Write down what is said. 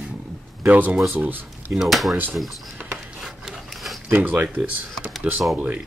Bells and whistles, you know, for instance, things like this, the saw blade.